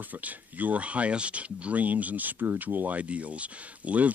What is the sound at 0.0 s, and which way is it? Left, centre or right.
Speech, right.